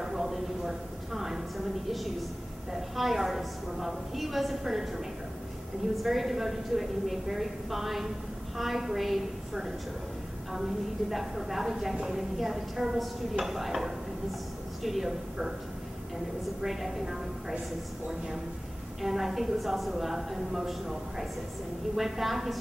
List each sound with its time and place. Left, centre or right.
0.0 s a sound: centre
2.7 s a woman's voice: centre
6.0 s a woman's voice: centre
16.6 s a woman's voice: centre
18.9 s a woman's voice: centre